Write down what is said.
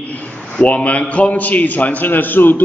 我们空气传送的速度。